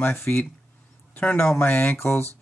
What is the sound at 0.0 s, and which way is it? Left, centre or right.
A man's voice, left.